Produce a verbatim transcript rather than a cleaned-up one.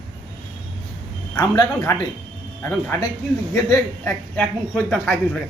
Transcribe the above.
আমরা এখন ঘাটে এখন ঘাটে কিন্তু গিয়ে দেখ এক এক মন খরিদ্দার দাম সাড়ে তিনশো টাকা।